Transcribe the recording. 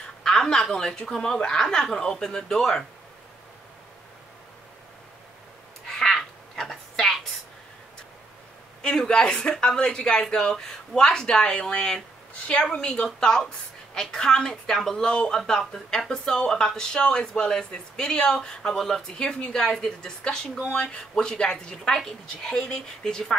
I'm not gonna let you come over. I'm not gonna open the door. Ha! How about that? Anyway, guys, I'm gonna let you guys go. Watch Dietland. Share with me your thoughts and comments down below about the episode, about the show, as well as this video. I would love to hear from you guys, get a discussion going. What you guys, did you like it? Did you hate it? Did you find